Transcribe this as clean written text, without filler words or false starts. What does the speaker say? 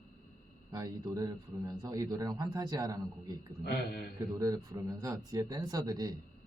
이 노래를 부르면서, 이 노래랑 환타지아라는 곡이 있거든요. 그 노래를 부르면서 뒤에 댄서들이